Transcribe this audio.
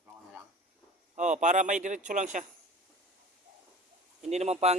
Ako na lang. Oh, para may diretso lang siya. Hindi naman pangit.